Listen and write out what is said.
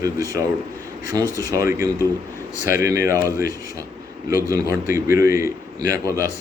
শহর, সমস্ত শহরে কিন্তু সাইরেনের আওয়াজে লোকজন ঘর থেকে বেরোয় নিরাপদ।